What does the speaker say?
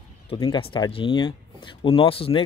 Toda engastadinha. Os nossos